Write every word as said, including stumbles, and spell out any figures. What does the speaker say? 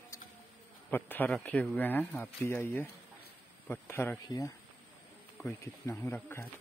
पत्थर रखे हुए हैं, आप भी आइए पत्थर रखिए, कोई कितना ही रखा है।